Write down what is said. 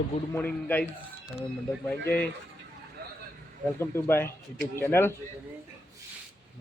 Good morning guys, અમે મંડપમાં આવી જાય. Welcome to my YouTube channel.